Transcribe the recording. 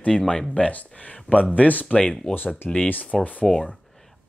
Did my best, but this plate was at least for 4.